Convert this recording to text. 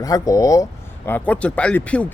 하고 꽃을 빨리 피우.